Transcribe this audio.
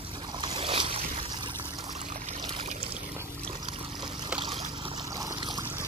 (no speech)